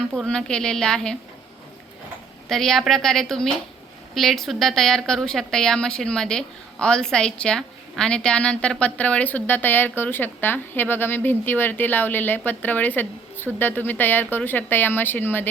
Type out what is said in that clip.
पूर्ण केलेलं आहे. तर या प्रकारे तुम्ही प्लेटसुद्धा तयार करू शकता या मशीनमध्ये ऑल साईजच्या आणि त्यानंतर पत्रवळीसुद्धा तयार करू शकता. हे बघा, मी भिंतीवरती लावलेलं आहे. पत्रवळी सुद्धा तुम्ही तयार करू शकता या मशीनमध्ये.